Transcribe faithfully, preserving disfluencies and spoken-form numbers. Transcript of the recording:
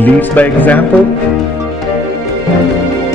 Leads by example.